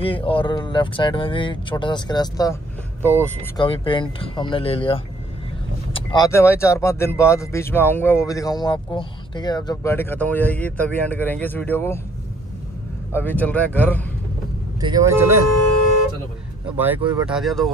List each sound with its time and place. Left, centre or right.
0.0 s speech: centre
3.6 s speech: centre
13.1 s speech: centre
14.8 s speech: centre
16.7 s speech: centre